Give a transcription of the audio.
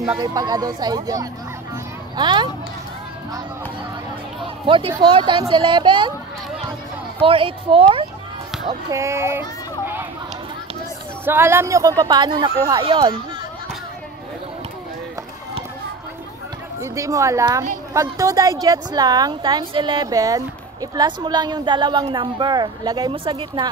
Makipag-ano sa inyo. Ha? 44 times 11? 484? Okay. So, alam nyo kung paano nakuha yon? Hindi mo alam. Pag 2 digits lang, times 11, i-plus mo lang yung dalawang number. Lagay mo sa gitna.